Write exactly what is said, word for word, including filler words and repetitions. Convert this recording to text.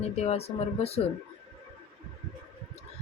देवासमोर बसून.